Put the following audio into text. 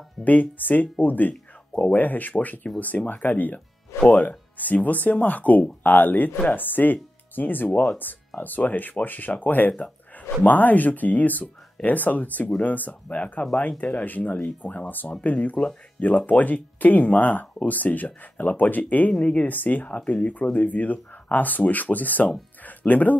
B, C ou D. Qual é a resposta que você marcaria? Ora, se você marcou a letra C, 15 watts, a sua resposta está correta. Mais do que isso, essa luz de segurança vai acabar interagindo ali com relação à película e ela pode queimar, ou seja, ela pode enegrecer a película devido à sua exposição. Lembrando